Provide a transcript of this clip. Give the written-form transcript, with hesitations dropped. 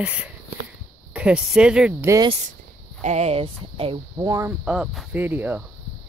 Consider this as a warm-up video.